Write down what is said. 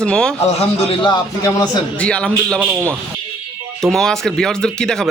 মামা? আলহামদুলিল্লাহ, আপনি কেমন আছেন? জি আলহামদুলিল্লাহ ভালো মামা। তো মামা আজকের ভিউয়ার্সদের কি দেখাবেন?